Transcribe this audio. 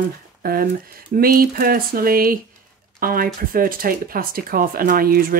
Me personally, I prefer to take the plastic off and I use